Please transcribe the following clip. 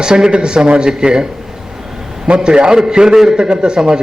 ಅಸಂಘಟಿತ ಸಮಾಜಕ್ಕೆ ಮತ್ತು ಯಾರು ಕೇಳದೇ ಇರತಕ್ಕಂಥ ಸಮಾಜ.